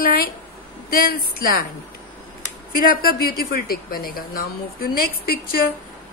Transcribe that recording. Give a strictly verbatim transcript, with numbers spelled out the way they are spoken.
Line, then slant. फिर आपका beautiful टिक बनेगा। Now move to next picture.